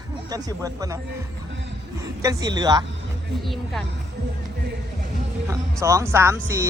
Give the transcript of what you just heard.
จังสิเบิดปะนะ จังสิเหลือ อิ่มกัน สอง สาม สี่